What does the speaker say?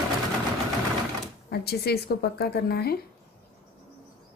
अच्छे से इसको पक्का करना है।